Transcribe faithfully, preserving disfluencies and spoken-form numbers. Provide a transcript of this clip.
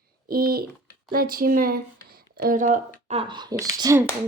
I lecimy. Ro... A, jeszcze.